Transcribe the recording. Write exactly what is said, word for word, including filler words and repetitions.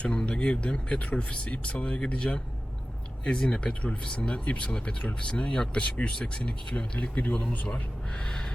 Sonunda girdim. Petrol ofisi İpsala'ya gideceğim. Ezine Petrol Ofisi'nden İpsala Petrol Ofisi'ne yaklaşık yüz seksen iki kilometrelik bir yolumuz var.